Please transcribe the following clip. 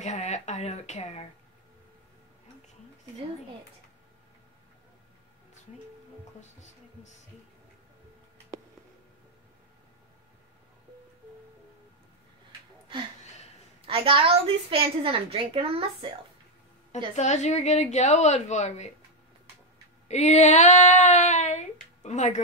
Okay, I don't care. Okay, move it. It's making it a little closer so I can see. I got all these Fantas and I'm drinking them myself. I thought you were gonna get one for me. Yay! My girl.